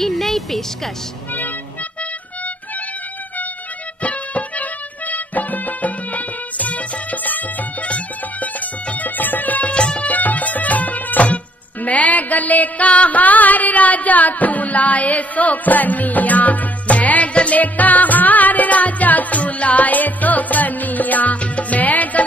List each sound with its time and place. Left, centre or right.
0.0 s speech: centre
4.0 s music: left
9.7 s music: left
10.0 s music: left
17.3 s music: left
17.6 s music: left